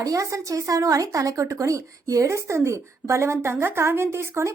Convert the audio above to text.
అడియాసలు చేశాను అని తల కొట్టుకుని ఏడుస్తుంది. బలవంతంగా కావ్యం తీసుకొని.